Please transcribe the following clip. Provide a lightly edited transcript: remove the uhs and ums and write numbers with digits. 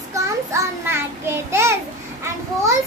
Comes on market days and holds.